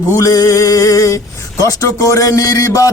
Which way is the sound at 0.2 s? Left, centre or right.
Left.